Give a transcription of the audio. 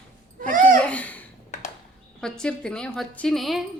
ಆಕಿಗೆ ಹೊಚ್ಚಿರ್ತೀನಿ, ಹೊಚ್ಚಿನಿ.